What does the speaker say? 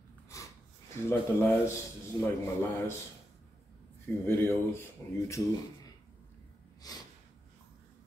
This is like my last few videos on YouTube.